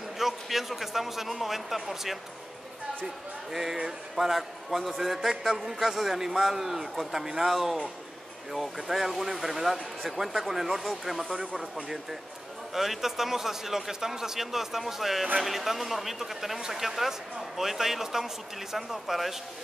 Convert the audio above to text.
Yo pienso que estamos en un 90%. Sí, para cuando se detecta algún caso de animal contaminado o que trae alguna enfermedad, ¿se cuenta con el horno crematorio correspondiente? Ahorita lo que estamos haciendo, estamos rehabilitando un hornito que tenemos aquí atrás. Ahorita ahí lo estamos utilizando para eso.